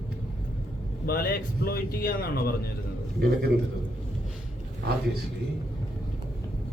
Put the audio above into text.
ബാലയെ exploit ചെയ്യാന്നാണോ പറഞ്ഞു വരുന്നത്? നിനക്കെന്ത്? ആബ്വിയസ്ലി.